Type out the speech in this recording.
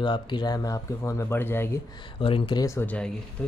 जो आपकी रैम है आपके फ़ोन में बढ़ जाएगी और इंक्रीज़ हो जाएगी। तो।